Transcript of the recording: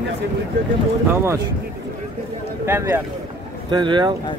How much? 10 riyal. 10 riyal?